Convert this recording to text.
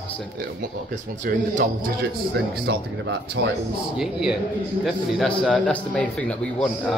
I guess once you're in the double digits, then you can start thinking about titles. Yeah, definitely. That's the main thing that we want.